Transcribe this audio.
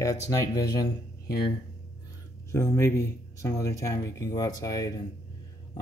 Yeah, it's night vision here. So maybe some other time we can go outside and